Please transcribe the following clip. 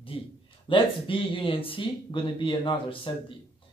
D. Let's B union C gonna be another set D.